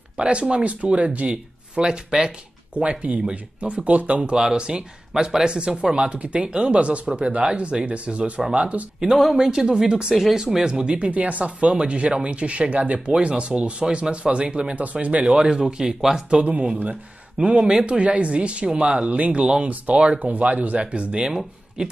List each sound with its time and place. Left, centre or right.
0.2 s speech: right
1.8 s speech: right
2.7 s speech: right
4.2 s speech: centre
9.4 s speech: centre
10.1 s speech: centre
10.4 s speech: centre
14.8 s speech: right
15.2 s speech: centre
17.4 s speech: right